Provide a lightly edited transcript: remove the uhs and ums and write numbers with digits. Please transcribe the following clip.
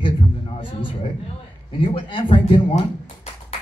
Hid from the Nazis, right? And you know what Anne Frank didn't want?